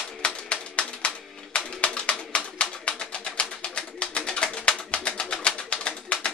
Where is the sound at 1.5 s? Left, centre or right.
Left.